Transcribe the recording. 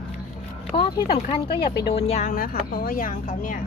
ก็ที่สำคัญก็อย่าไปโดนยางนะคะ เพราะว่ายางเขาเนี่ย